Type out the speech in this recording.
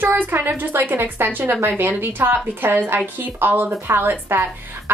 Drawer is kind of just like an extension of my vanity top because I keep all of the palettes that